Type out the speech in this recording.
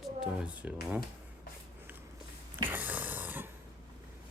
진짜 맛있죠.